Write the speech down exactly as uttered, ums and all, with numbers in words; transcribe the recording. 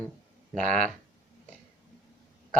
นะ